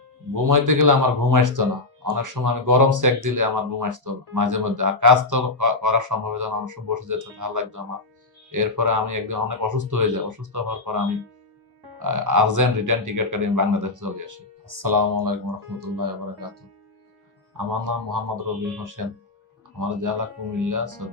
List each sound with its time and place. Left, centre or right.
0.3 s speech: right
11.9 s speech: right
17.7 s speech: right